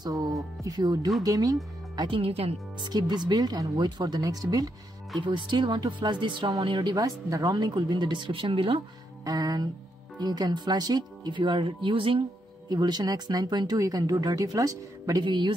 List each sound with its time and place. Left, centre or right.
0.0 s a woman's voice: right
2.8 s speech: right
5.2 s speech: right
6.6 s speech: right
9.2 s a woman's voice: right
12.6 s speech: right
13.7 s a woman's voice: right
15.2 s speech: right